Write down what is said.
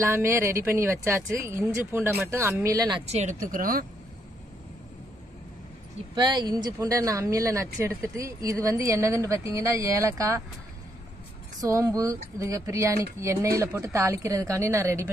எல்லாமே ரெடி பண்ணி வச்சாச்சு. இஞ்சி பூண்டை மட்டும் அம்மியில் நச்சு எடுத்துக்கிறோம். இப்போ இஞ்சி பூண்டை நான் அம்மியில் நச்சு எடுத்துட்டு இது வந்து என்னதுன்னு பார்த்தீங்கன்னா ஏலக்காய், சோம்பு, இது பிரியாணிக்கு எண்ணெயில் போட்டு தாளிக்கிறதுக்காண்டி நான் ரெடி.